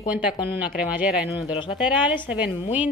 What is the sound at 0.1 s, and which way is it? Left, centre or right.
A woman's voice, centre.